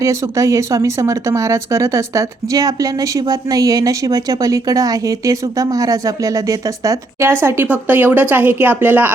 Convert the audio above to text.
सुद्धा हे स्वामी समर्थ महाराज करत असतात. जे आपल्या नशिबात नाहीये, नशिबाच्या पलीकडे आहे, ते सुद्धा महाराज आपल्याला देत असतात. त्यासाठी फक्त एवढंच आहे की आपल्याला.